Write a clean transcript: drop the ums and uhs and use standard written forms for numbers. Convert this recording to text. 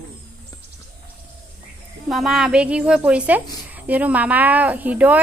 মামা আৱেগিক হৈ পৰিছে, যিহেতু মামা হৃদয়।